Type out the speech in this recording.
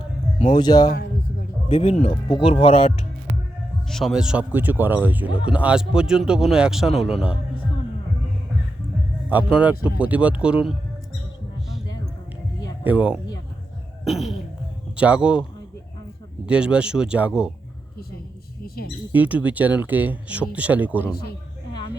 মৌজা, বিভিন্ন পুকুর ভরাট সমেত সব কিছু করা হয়েছিল, কিন্তু আজ পর্যন্ত কোনো অ্যাকশান হলো না। আপনারা একটু প্রতিবাদ করুন এবং জাগো দেশবাসী ও জাগো ইউটিউব চ্যানেলকে শক্তিশালী করুন।